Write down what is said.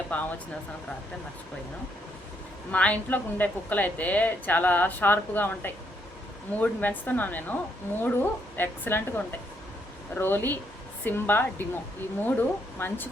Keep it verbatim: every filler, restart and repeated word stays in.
పాము వచ్చిన సంగతి రాత్రే మర్చిపోయాను. మా ఇంట్లో ఉండే కుక్కలు అయితే చాలా షార్ప్గా ఉంటాయి. మూడు పెంచుతున్నాను నేను, మూడు ఎక్సలెంట్గా ఉంటాయి. రోలీ, సింబా, డిమో, ఈ మూడు మంచి.